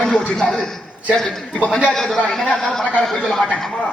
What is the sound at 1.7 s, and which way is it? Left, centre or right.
Speech, left.